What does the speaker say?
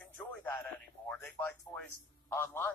Enjoy that anymore. They buy toys online.